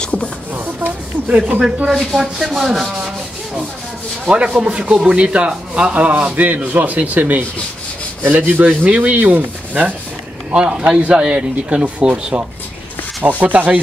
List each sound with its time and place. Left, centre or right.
0.0 s a sound: left
0.6 s a sound: right
1.5 s speech: right
1.9 s rub: centre
4.6 s speech: right
10.5 s speech: centre; by 13.7 s right